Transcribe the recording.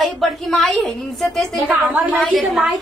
ये बड़की माई है, इनसे तेज तेज। देखा, हमार लड़की के माई।